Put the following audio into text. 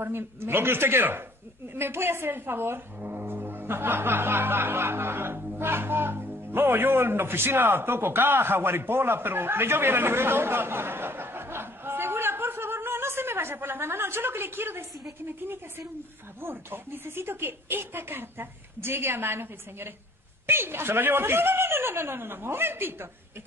Lo que usted quiera. ¿Me puede hacer el favor? No, yo en la oficina toco caja, guaripola, pero ¿leyó bien el libreto? Segura, por favor, no se me vaya por las ramas. No, yo lo que le quiero decir es que me tiene que hacer un favor. Necesito que esta carta llegue a manos del señor Espina. Se la llevo aquí. No, momentito.